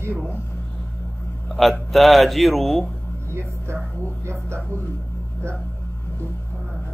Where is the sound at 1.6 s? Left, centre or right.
Centre.